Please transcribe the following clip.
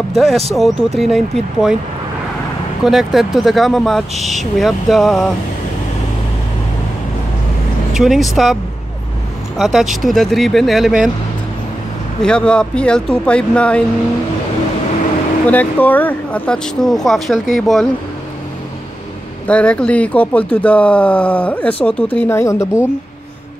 The SO239 feed point connected to the gamma match. We have the tuning stub attached to the driven element. We have a PL259 connector attached to coaxial cable directly coupled to the SO239 on the boom.